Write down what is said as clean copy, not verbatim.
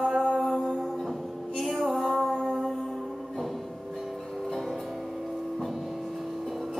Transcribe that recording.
You home.